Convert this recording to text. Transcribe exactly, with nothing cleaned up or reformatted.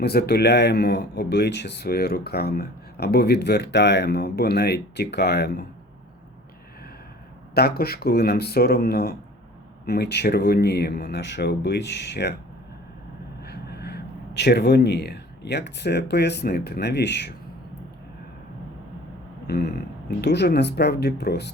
Ми затуляємо обличчя своє руками, або відвертаємо, або навіть тікаємо. Також, коли нам соромно, ми червоніємо, наше обличчя червоніє. Як це пояснити? Навіщо? Дуже насправді просто.